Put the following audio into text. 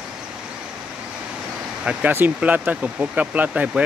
Acá sin plata, con poca plata se puede